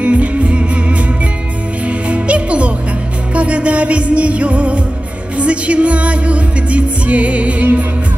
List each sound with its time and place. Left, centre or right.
0.0 s music: right